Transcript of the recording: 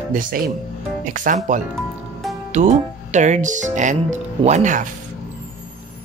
The same. Example, 2/3 and 1/2.